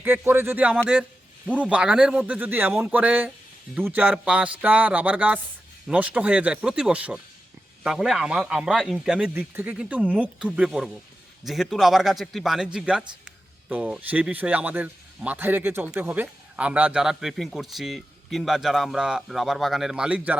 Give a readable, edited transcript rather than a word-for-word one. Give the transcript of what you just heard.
এক এক করে যদি আমাদের পুরো বাগানের মধ্যে যদি এমন করে 2, 4, 5টা রাবার গাছ নষ্ট হয়ে যায় প্রতি বছর, তাহলে আমরা ইনকামের দিক থেকে কিন্তু মুখ থুবড়ে পড়ব। যেহেতু রাবার গাছ একটি বাণিজ্যিক গাছ, তো সেই বিষয়ে আমাদের মাথায় রেখে চলতে হবে। আমরা যারা ট্রেপিং করছি কিংবা যারা আমরা রাবার বাগানের মালিক যারা।